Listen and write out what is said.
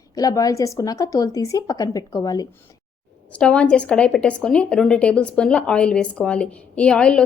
ఇలా బాయిల్ చేసుకున్నాక తోలు తీసి పక్కన పెట్టుకోవాలి. స్టవ్ ఆన్ చేసి కడాయి పెట్టేసుకొని 2 టేబుల్ స్పూన్ల ఆయిల్ వేసుకోవాలి. ఈ ఆయిల్లో